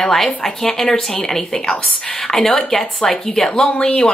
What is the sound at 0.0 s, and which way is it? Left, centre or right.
A woman's voice, centre.